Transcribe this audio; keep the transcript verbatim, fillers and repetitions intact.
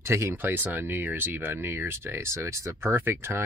taking place on New Year's Eve, on New Year's Day. So it's the perfect time.